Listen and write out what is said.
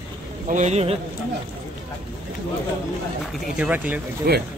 Etu para clear.